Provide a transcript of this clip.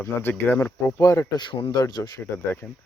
আপনার যে গ্রামের প্রপার একটা সৌন্দর্য সেটা দেখেন।